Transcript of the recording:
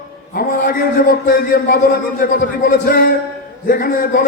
আমার আগের যে বক্তা এজিএম বাদল আমিন যে কথাটি বলেছে, যেখানে দলের।